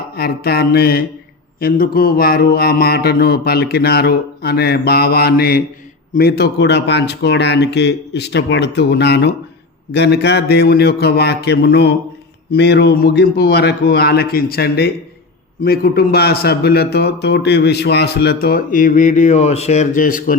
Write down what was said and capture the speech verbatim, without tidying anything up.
అర్థాన్ని, ఎందుకు వారు ఆ మాటను పలికినారు అనే భావాన్ని మీతో కూడా పంచుకోవడానికి ఇష్టపడుతూ ఉన్నాను. గనుక దేవుని యొక్క వాక్యమును మీరు ముగింపు వరకు ఆలకించండి. మీ కుటుంబ సభ్యులతో, తోటి విశ్వాసులతో ఈ వీడియో షేర్ చేసుకొని.